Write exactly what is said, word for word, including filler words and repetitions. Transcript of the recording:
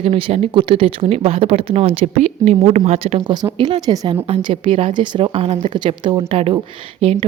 విషయాన్ని గుర్తు తెచ్చుకుని బాధపడుతున్నావు అని చెప్పి నీ మూడ్ మార్చడం కోసం ఇలా చేశాను అని చెప్పి రాజేశ్వరరావు ఆనందకు చెప్తూ ఉంటాడు. ఏంటో.